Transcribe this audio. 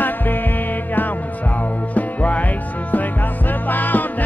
Be gone, so gracious, think I'll slip on.